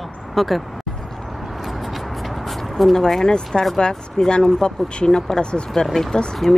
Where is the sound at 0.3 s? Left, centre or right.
Centre.